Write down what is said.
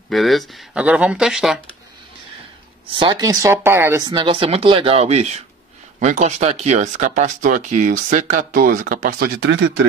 Beleza? Agora vamos testar. Saquem só a parada, esse negócio é muito legal, bicho. Vou encostar aqui, ó, esse capacitor aqui, o C14, capacitor de 33.